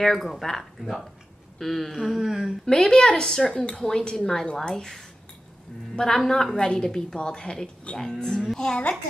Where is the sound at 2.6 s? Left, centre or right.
Centre.